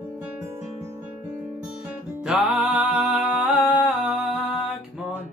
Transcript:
Dark.